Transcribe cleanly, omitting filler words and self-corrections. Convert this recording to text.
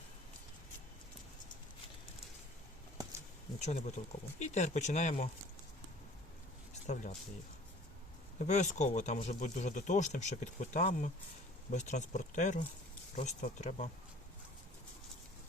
Нічого не буде толково. І тепер починаємо вставляти їх. Обов'язково там вже буде дуже дотошним, що під кутами, без транспортеру. Просто треба.